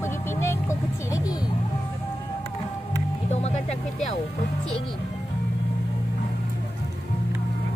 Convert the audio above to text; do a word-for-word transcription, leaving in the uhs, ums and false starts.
Pergi Penang kau kecil lagi. Kita makan char kway teow, kau kecil lagi.